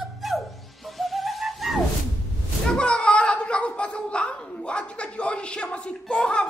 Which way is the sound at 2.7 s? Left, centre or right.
Centre.